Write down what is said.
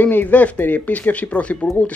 Είναι η δεύτερη επίσκεψη πρωθυπουργού της